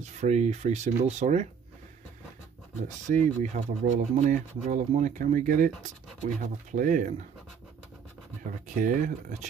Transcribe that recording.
Three symbols, sorry. Let's see, we have a roll of money. Roll of money, can we get it? We have a plane. We have a K, a